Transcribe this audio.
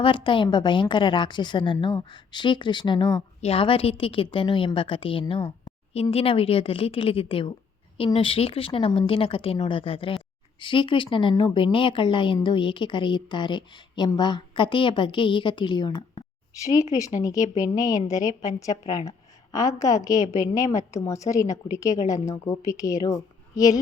ತೃಣಾವರ್ತ ಎಂಬ ಭಯಂಕರ ರಾಕ್ಷಸನನ್ನು ಶ್ರೀಕೃಷ್ಣನು ಯಾವ ರೀತಿ ಗೆದ್ದನು ಎಂಬ ಕಥೆಯನ್ನು ಹಿಂದಿನ ವಿಡಿಯೋದಲ್ಲಿ ತಿಳಿದಿದ್ದೆವು. ಇನ್ನು ಶ್ರೀಕೃಷ್ಣನ ಮುಂದಿನ ಕಥೆ ನೋಡೋದಾದರೆ, ಶ್ರೀಕೃಷ್ಣನನ್ನು ಬೆಣ್ಣೆಯ ಕಳ್ಳ ಎಂದು ಏಕೆ ಕರೆಯುತ್ತಾರೆ ಎಂಬ ಕಥೆಯ ಬಗ್ಗೆ ಈಗ ತಿಳಿಯೋಣ. ಶ್ರೀಕೃಷ್ಣನಿಗೆ ಬೆಣ್ಣೆ ಎಂದರೆ ಪಂಚಪ್ರಾಣ. ಆಗಾಗ್ಗೆ ಬೆಣ್ಣೆ ಮತ್ತು ಮೊಸರಿನ ಕುಡಿಕೆಗಳನ್ನು ಗೋಪಿಕೆಯರು ಎಲ್ಲಿ.